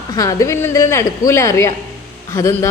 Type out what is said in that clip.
അത് പിന്നെ എന്തെങ്കിലും നടക്കൂല അറിയാം. അതെന്താ?